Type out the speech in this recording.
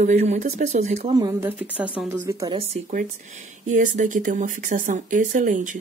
Eu vejo muitas pessoas reclamando da fixação dos Victoria's Secrets e esse daqui tem uma fixação excelente.